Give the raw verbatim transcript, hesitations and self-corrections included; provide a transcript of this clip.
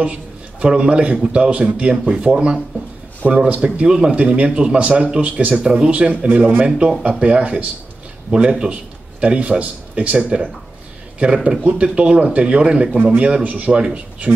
Fueron mal ejecutados en tiempo y forma, con los respectivos mantenimientos más altos que se traducen en el aumento a peajes, boletos, tarifas, etcétera, que repercute todo lo anterior en la economía de los usuarios. Su